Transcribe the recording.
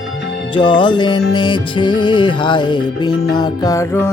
জল এনেছে হায় বিনা কারণে।